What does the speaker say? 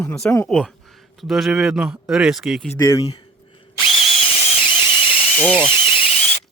На цьому, о, тут навіть видно риски якісь дивні. О!